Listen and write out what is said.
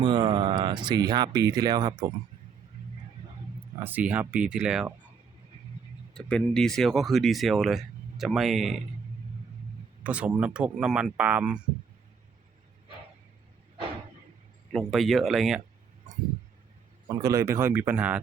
เมื่อ 4-5 ปีที่แล้วครับผม4-5 ปีที่แล้ว จะเป็นดีเซลก็คือดีเซลเลย จะไม่ ผสมน้ำพวกน้ำมันปาล์ม ลงไปเยอะอะไรเงี้ย มันก็เลยไม่ค่อยมีปัญหา